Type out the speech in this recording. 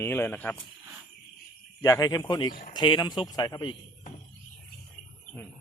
นี้เลยนะครับ อยากให้เข้มข้นอีกเทน้ำซุปใส่เข้าไปอีก